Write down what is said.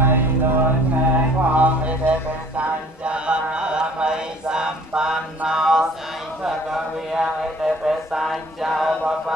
ដូច្នេះផង Itipi sañca pāramī sampanno bhagavā. Itipi sañca